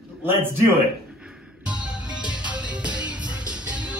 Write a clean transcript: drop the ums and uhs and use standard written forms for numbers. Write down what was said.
Let's do it.